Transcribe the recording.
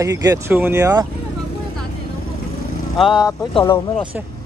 Hi gate chhung ania. A pawi tawh lo mai rawh se.